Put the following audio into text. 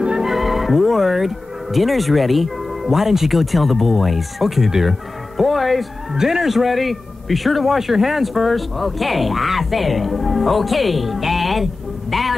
Ward, dinner's ready. Why don't you go tell the boys? Okay, dear. Boys, dinner's ready. Be sure to wash your hands first. Okay, I said it. Okay, Dad. Down.